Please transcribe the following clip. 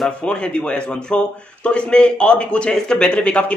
Phone है Vivo S1 Pro, तो इसमें और भी कुछ है। इसके बैटरी बैकअप की।